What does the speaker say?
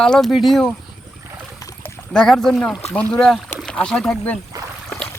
ভালো ভিডিও দেখার জন্য বন্ধুরা আশায় থাকবেন।